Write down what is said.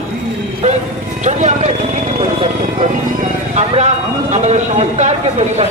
যদি আমরা নিজেকে পরিবর্তন করি, আমরা আমাদের সংস্কারকে পরিবর্তন।